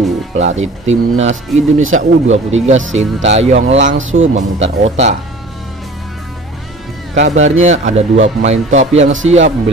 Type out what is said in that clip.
Pelatih Timnas Indonesia U23 Shin Tae-yong langsung memutar otak. Kabarnya ada dua pemain top yang siap.